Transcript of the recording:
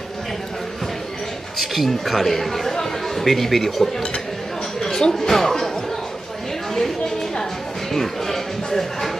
チキンカレー very very hot。そっか。うん。